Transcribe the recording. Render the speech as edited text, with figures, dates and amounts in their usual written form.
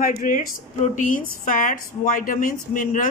Carbohydrates, proteins, fats, vitamins, minerals.